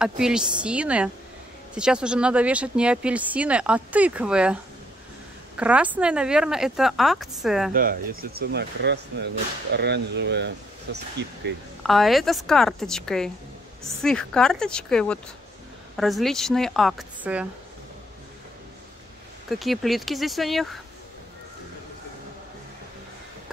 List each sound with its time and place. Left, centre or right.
0.0 s speech: centre
5.6 s speech: centre
7.7 s speech: right
11.8 s speech: centre
19.5 s speech: centre